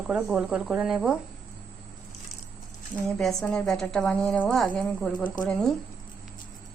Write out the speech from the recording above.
করে গোল গোল করে নেব, নিয়ে বেসনের ব্যাটারটা বানিয়ে নেব। আগে আমি গোল গোল করে নিই।